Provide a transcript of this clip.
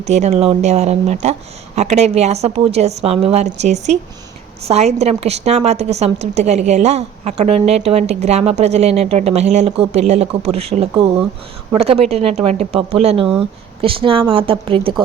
తీరంలో ఉండేవారనమాట. అక్కడే వ్యాస పూజ స్వామివారు చేసి సాయంత్రం కృష్ణామాతకు సంతృప్తి కలిగేలా అక్కడ ఉండేటువంటి గ్రామ ప్రజలైనటువంటి మహిళలకు, పిల్లలకు, పురుషులకు ఉడకబెట్టినటువంటి పప్పులను కృష్ణామాత ప్రీతి.